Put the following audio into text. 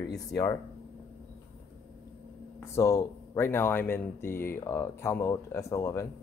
ECR. So right now I'm in the CAL mode F11.